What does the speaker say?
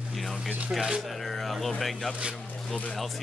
You know, get guys that are a little banged up, get them a little bit healthier.